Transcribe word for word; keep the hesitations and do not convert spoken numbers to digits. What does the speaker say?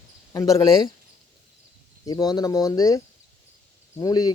நண்பர்களே, இப்போ வந்து நம்ம வந்து மூலிகை.